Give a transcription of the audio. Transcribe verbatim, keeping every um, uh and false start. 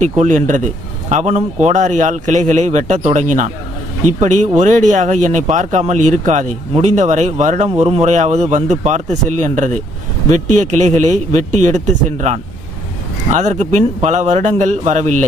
கொள் என்றது. அவனும் கோடாரியால் கிளைகளை வெட்டத் தொடங்கினான். இப்படி ஒரேடியாக என்னை பார்க்காமல் இருக்காதே, முடிந்தவரை வருடம் ஒரு முறையாவது வந்து பார்த்து செல் என்றது. வெட்டிய கிளைகளை வெட்டி எடுத்து சென்றான். அதற்கு பின் பல வருடங்கள் வரவில்லை.